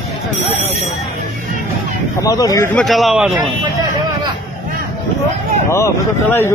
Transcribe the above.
અમારે તો ન્યૂઝમાં ચલાવવાનું. હા, અમે તો ચલાવીશું.